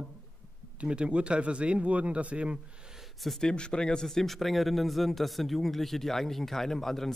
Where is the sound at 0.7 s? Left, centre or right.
Right.